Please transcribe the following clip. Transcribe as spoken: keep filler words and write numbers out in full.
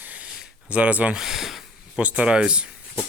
Зараз вам постараюсь.